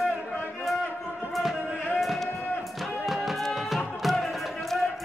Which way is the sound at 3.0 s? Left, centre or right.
Centre.